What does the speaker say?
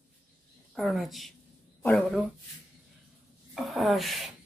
কারণ আছে, পরে বলবো। আর।